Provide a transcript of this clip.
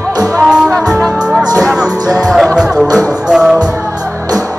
Take me down, let the river flow.